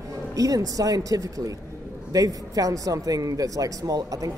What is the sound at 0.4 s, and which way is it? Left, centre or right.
Speech, right.